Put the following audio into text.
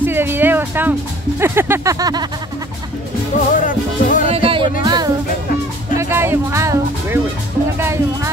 De video estamos. 2 horas, 2 horas. Un gallo mojado. Un gallo mojado. Un gallo mojado.